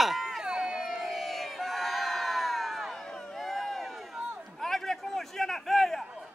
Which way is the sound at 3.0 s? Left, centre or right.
Centre.